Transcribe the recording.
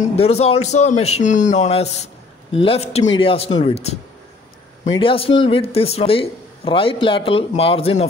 There is also a measurement known as left mediastinal width. Mediastinal width is from the right lateral margin of